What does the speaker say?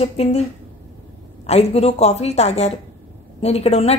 చెప్పింది. ఐదుగురు కాఫీలు తాగారు. నేను ఇక్కడ ఉన్న.